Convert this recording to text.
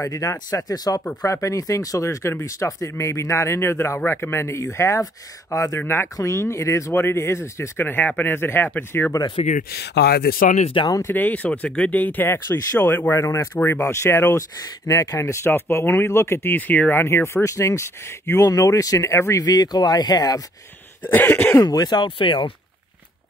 I did not set this up or prep anything, so there's going to be stuff that may be not in there that I'll recommend that you have. They're not clean. It is what it is. It's just going to happen as it happens here, but I figured the sun is down today, so it's a good day to actually show it where I don't have to worry about shadows and that kind of stuff. But when we look at these here on here, first things you will notice in every vehicle I have, without fail,